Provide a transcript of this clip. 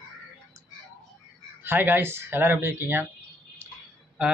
Hi guys, எல்லோரும் எப்படி இருக்கீங்க?